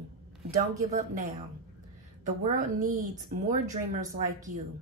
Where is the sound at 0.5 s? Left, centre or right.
Right.